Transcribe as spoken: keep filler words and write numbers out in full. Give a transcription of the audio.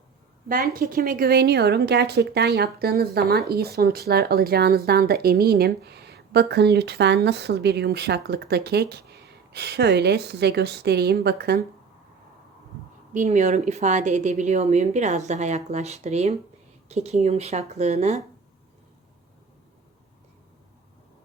Ben kekime güveniyorum. Gerçekten yaptığınız zaman iyi sonuçlar alacağınızdan da eminim. Bakın lütfen nasıl bir yumuşaklıkta kek. Şöyle size göstereyim. Bakın. Bilmiyorum ifade edebiliyor muyum? Biraz daha yaklaştırayım kekin yumuşaklığını.